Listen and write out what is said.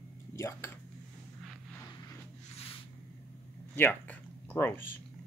Yuck. Yuck. Gross.